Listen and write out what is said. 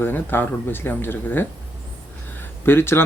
தார் ரோட் பேஸ்லேயே அமைஞ்சிருக்குது. பிரிச்செல்லாம்.